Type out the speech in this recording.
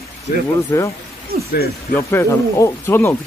모르세요? 네. 옆에 저는 어떻게.